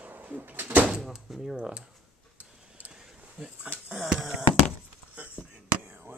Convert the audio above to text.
Mirror.